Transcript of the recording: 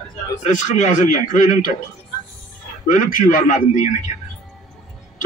Rizqim yozilgan, ko'nglim to'q. O'lib kuyib yubormadim degan ekanlar.